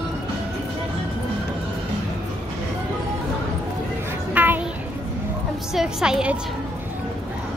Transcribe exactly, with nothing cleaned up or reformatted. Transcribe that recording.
I am so excited.